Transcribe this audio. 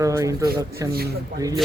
Introduction video.